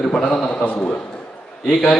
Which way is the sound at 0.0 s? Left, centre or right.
Centre.